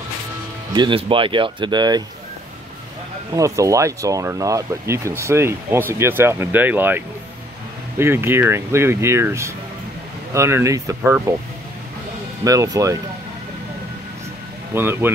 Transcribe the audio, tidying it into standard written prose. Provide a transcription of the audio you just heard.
Getting this bike out today. I don't know if the light's on or not, but you can see once it gets out in the daylight. Look at the gearing, look at the gears underneath the purple metal flake. When